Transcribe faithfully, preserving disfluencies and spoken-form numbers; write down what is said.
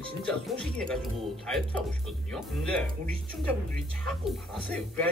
진짜 소식해가지고 다이어트 하고 싶거든요. 근데 우리 시청자분들이 자꾸 말하세요.